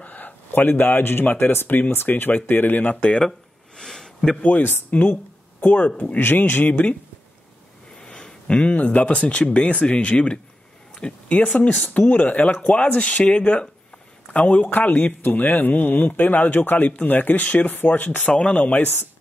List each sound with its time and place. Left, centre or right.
0.0 s a man's voice: left
3.0 s speech: left
3.3 s a sound: centre
4.4 s a man's voice: left
6.1 s a man's voice: left
8.0 s a man's voice: centre; by 18.2 s left
18.2 s speech: left